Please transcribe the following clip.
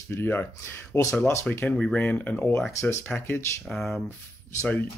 Video. Also, last weekend we ran an all-access package. So